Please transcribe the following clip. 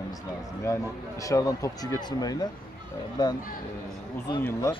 Lazım. Yani dışarıdan topçu getirmeyle ben uzun yıllar.